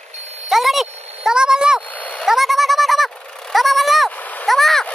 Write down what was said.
चल गाड़ी दबा बोल, दबा दबा दबा दबा दबा बोल दबा।